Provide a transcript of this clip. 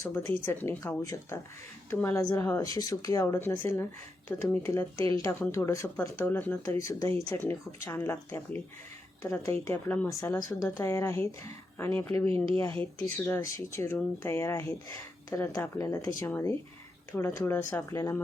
सोबत ही चटणी खाऊ शकता. तुम्हाला जर अशी सुकी आवडत नसेल ना, तर तुम्ही तिला तेल टाकून थोडंसं परतवलं ना, तरीसुद्धा ही चटणी खूप छान लागते आपली. तर आता इथे आपला मसालासुद्धा तयार आहे आणि आपली भेंडी आहे तीसुद्धा अशी चिरून तयार आहेत. तर आता आपल्याला त्याच्यामध्ये थोडा थोडासा आपल्याला.